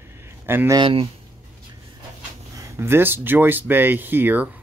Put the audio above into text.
And then this joist bay here,